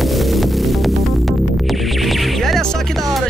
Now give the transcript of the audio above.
E olha só que da hora,